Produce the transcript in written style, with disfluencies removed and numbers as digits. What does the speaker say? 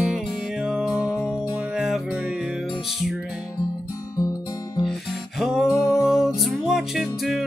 Oh, whenever you stream. Oh, it's what you do.